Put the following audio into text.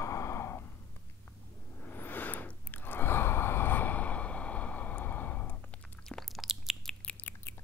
(no speech)